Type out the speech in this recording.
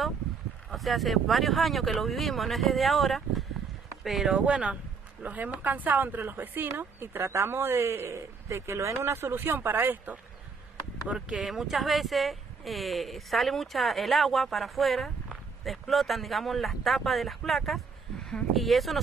O sea, hace varios años que lo vivimos, no es desde ahora, pero bueno, los hemos cansado entre los vecinos y tratamos de que lo den una solución para esto, porque muchas veces sale mucha el agua para afuera, explotan, digamos, las tapas de las placas y eso.